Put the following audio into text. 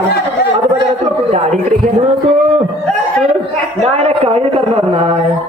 आजोबा, जरा तुमची दाढी इकडे घ्या. नको. नाही नाही, काही करणार नाही.